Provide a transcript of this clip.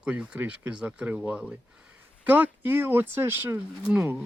Кришки закривали. Так і оце ж, ну,